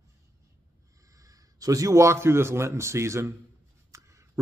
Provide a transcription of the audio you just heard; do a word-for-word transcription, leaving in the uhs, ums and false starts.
So as you walk through this Lenten season,